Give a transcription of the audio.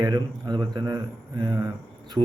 അതുപോലെ തന്നെ.